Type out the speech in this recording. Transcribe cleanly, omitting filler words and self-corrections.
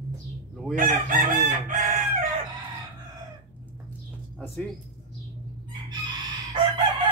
Lo voy a dejar así.